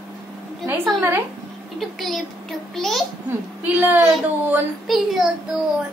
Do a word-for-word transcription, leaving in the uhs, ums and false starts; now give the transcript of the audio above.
नाही सांगणार आहे? टुकली टुकली. हं, पिलं दोन. पिल्लो दोन.